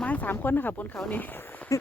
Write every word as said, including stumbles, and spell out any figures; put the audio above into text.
มาณสามคนนะคะบนเขานี่